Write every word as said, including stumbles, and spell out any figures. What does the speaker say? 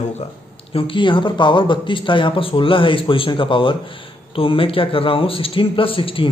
होगा, क्योंकि यहाँ पर पावर बत्तीस था, यहाँ पर सोलह है इस पोजीशन का पावर। तो मैं क्या कर रहा हूँ, sixteen plus sixteen.